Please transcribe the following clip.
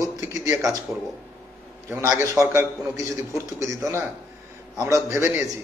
ভর্তুকি দিয়ে কাজ করব। যেমন আগে সরকার কোনো কিছু দিয়ে ভর্তুকি দিত না, আমরা ভেবে নিয়েছি।